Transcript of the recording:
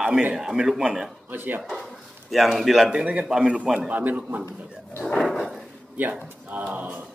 Amin ya, Amin Lukman ya. Oh siap. Yang dilantik ini kan Pak Amin Lukman ya. Pak Amin Lukman betul. Ya.